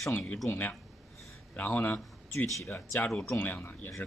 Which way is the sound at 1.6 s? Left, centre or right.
Left.